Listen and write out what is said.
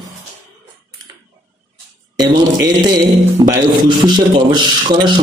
এবং এতে বায়ু ফুসফুসে প্রবেশ করার।